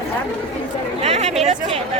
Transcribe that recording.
হ্যাঁ, বেরোচ্ছে।